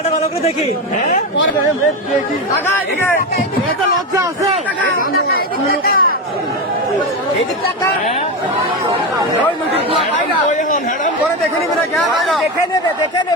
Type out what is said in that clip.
ভালো করে দেখি। এত লজ্জা আছে। পরে দেখে নিবে না, দেখে নেবে, দেখে নেবে।